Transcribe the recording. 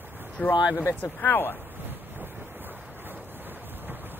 drive a bit of power.